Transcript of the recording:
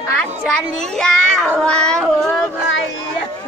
चलिया हो भैया।